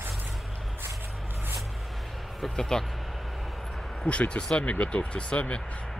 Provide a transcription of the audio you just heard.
Как-то так. Кушайте сами, готовьте сами.